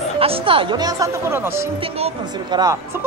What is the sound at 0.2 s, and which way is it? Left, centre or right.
Speech, centre.